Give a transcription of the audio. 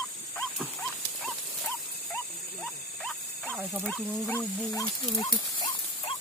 Ai, sampai cuma ngerubus itu.